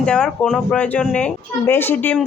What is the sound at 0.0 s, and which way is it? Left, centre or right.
Speech, centre.